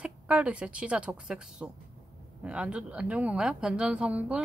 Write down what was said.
색깔도 있어요. 치자 적색소. 안 좋은 건가요? 변전 성분,